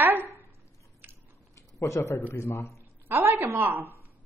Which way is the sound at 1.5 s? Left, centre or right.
Left.